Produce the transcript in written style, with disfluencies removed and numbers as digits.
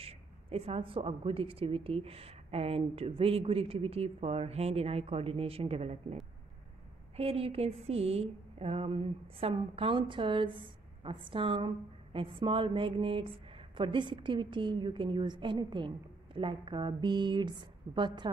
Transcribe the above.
It's also a good activity and very good activity for hand and eye coordination development. Here you can see some counters, a stamp and small magnets. For this activity you can use anything like beads, buttons.